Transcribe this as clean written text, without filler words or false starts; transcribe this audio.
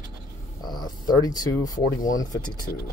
32, 41, 52.